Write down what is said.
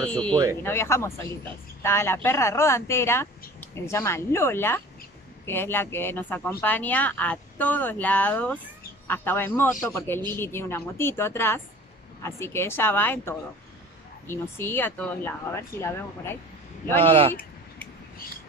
Supuesto. No viajamos solitos. Está la perra rodantera, que se llama Lola, que es la que nos acompaña a todos lados. Hasta va en moto, porque el Billy tiene una motito atrás. Así que ella va en todo. Y nos sigue a todos lados. A ver si la vemos por ahí. Loli.